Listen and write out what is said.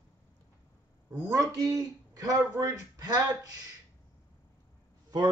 Rookie coverage patch for